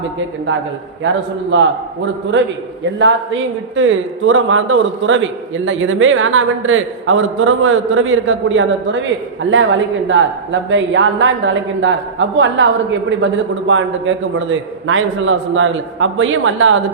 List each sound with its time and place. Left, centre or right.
1.0 s a woman's voice: right